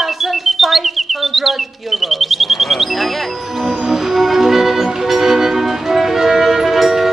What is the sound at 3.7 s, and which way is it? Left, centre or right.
Music, centre.